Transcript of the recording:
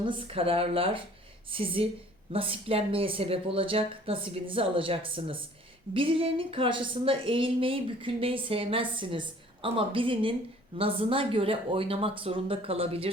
Kararlar sizi nasiplenmeye sebep olacak, nasibinizi alacaksınız. Birilerinin karşısında eğilmeyi, bükülmeyi sevmezsiniz ama birinin nazına göre oynamak zorunda kalabilirsiniz.